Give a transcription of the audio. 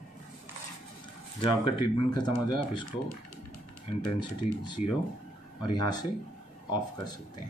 जब आपका ट्रीटमेंट ख़त्म हो जाए आप इसको इंटेंसिटी 0 और यहाँ से ऑफ कर सकते हैं।